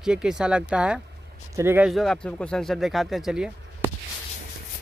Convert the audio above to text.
देखिए कैसा लगता है। चलिए गाइस लोग आप सबको सनसेट दिखाते हैं, चलिए।